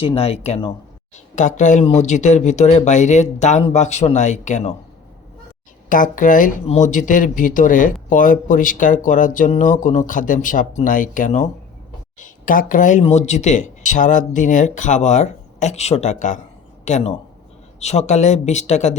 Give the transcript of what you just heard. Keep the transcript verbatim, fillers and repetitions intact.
নাই কেন? কাকরাইল মসজিদের ভিতরে বাইরে দান বাক্স নাই কেন? কাকরাইল মসজিদের ভিতরে পয় পরিষ্কার করার জন্য কোনো খাদেম সাপ নাই কেন? কাকরাইল মসজিদে সারা দিনের খাবার একশো টাকা কেন? সকালে বিশ টাকা।